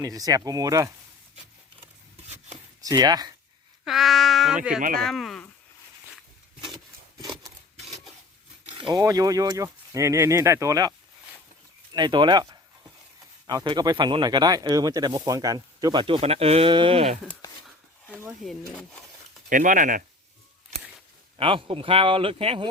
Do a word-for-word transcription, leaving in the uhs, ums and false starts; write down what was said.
นี่สิแสบกูมูเด้อเสีย ค่ะ มันไม่ขึ้นมาหรอ เสียตั้ม โอ้อยู่อยู่อยู่นี่นี่นี่ได้ตัวแล้ว ได้ตัวแล้ว เอาเธอก็ไปฝั่งนู้นหน่อยก็ได้ เออ มันจะได้มาขวางกัน จุ๊บอ่ะจุ๊บปะนะ เออ ไม่ว่าเห็นเลย เห็นว่านั่นน่ะ เอาคุ้มค่าเอาเลิกแห้งหู